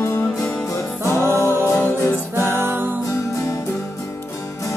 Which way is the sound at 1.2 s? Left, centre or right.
Right.